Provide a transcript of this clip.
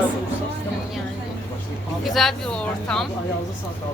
Yani güzel bir ortam.